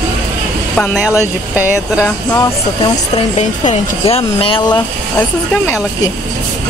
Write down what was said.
Panela de pedra. Nossa, tem uns trem bem diferentes. Gamela. Olha essas gamelas aqui.